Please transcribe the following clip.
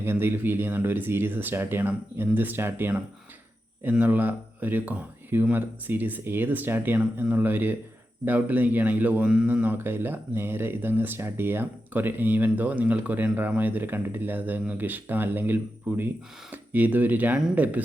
എന്തെങ്കിലും ഫീൽ ചെയ്യുന്നുണ്ട്, ഒരു സീരീസ് സ്റ്റാർട്ട് ചെയ്യണം, എന്ത് സ്റ്റാർട്ട് ചെയ്യണം എന്നുള്ള ഒരു ഹ്യൂമർ സീരീസ് ഏത് സ്റ്റാർട്ട് ചെയ്യണം എന്നുള്ള ഒരു ഡൗട്ടിൽ നിൽക്കുകയാണെങ്കിൽ ഒന്നും നോക്കാനില്ല, നേരെ ഇതങ്ങ് സ്റ്റാർട്ട് ചെയ്യാം. ഈവൻ ദോ നിങ്ങൾ കൊറിയൻ ഡ്രാമ ഇതുവരെ കണ്ടിട്ടില്ല, അത് നിങ്ങൾക്ക് ഇഷ്ടമല്ലെങ്കിൽ കൂടി ഇതൊരു 2.